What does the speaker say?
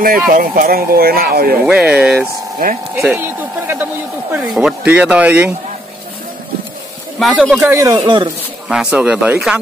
Ini bareng-bareng kok enak oh ya. Wes. Eh? Sik. Youtuber ketemu YouTuber iki. Wedi to iki. Masuk apa gak iki, Lur? Masuk ya to. Iki.